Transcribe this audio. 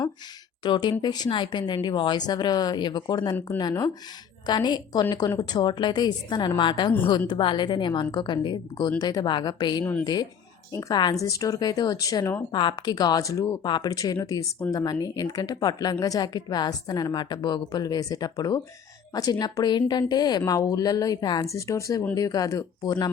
Throat infection అయిపోయిందండి. Voice over ఇవ్వకూడదు అనుకున్నాను, కానీ కొన్ని కొన్ని చోట్ల అయితే ఇస్తాను అనమాట. గొంతు బాగాలేదని ఏమనుకోకండి, గొంతు అయితే బాగా పెయిన్ ఉంది. ఇంక ఫ్యాన్సీ స్టోర్కి అయితే వచ్చాను. పాపకి గాజులు, పాపిడి చైను తీసుకుందామని. ఎందుకంటే పట్టులంగా జాకెట్ వేస్తాను అనమాట భోగిపళ్ళు వేసేటప్పుడు. మా చిన్నప్పుడు ఏంటంటే మా ఊళ్ళల్లో ఈ ఫ్యాన్సీ స్టోర్సే ఉండేవి కాదు. పూర్ణ.